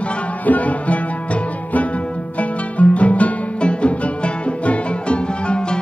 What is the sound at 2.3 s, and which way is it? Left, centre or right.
Music, left.